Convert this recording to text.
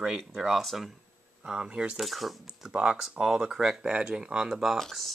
Great, they're awesome. Here's the box, all the correct badging on the box.